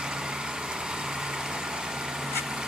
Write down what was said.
(no speech)